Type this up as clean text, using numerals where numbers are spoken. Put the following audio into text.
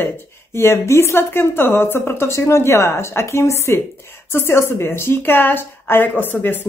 Je výsledkem toho, co pro to všechno děláš a kým jsi, co si o sobě říkáš a jak o sobě.